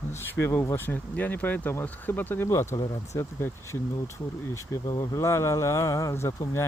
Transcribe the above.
Śpiewał właśnie, ja nie pamiętam, ale chyba to nie była Tolerancja, tylko jakiś inny utwór i śpiewał la la la, zapomniałem.